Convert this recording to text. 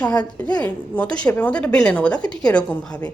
সাহায্যে মতো শেপের মধ্যে এটা বেলে নেবো। দেখো ঠিক এরকমভাবে।